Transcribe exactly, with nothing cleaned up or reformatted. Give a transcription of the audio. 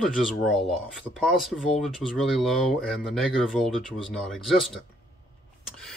Voltages were all off. The positive voltage was really low and the negative voltage was non-existent.